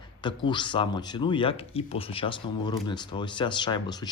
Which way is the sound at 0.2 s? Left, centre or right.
Centre.